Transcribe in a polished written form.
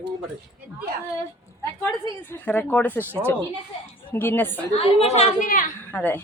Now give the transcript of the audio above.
Record സൃഷ്ടിച്ചു, Guinness. അതെ.